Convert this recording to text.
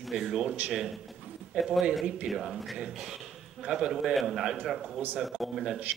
Veloce e poi ripido anche. K2 è un'altra cosa come la.